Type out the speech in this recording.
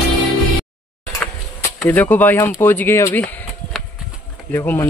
ये देखो भाई हम पहुंच गए अभी। देखो।